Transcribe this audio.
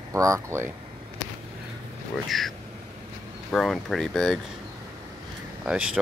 Broccoli, which growing pretty big. I still